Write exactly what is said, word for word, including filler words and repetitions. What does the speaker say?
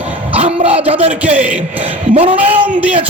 আমরা যাদেরকে মনোনয়ন দিয়েছি।